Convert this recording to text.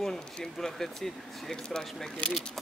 Bun și îmbunătățit și extra șmecherit.